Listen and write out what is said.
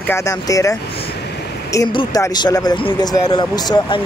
Ádám térre. Én brutálisan le vagyok nyűgözve erről a buszról.